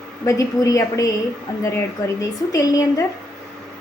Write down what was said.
બધી પૂરી આપણે અંદર એડ કરી દઈશું તેલની અંદર.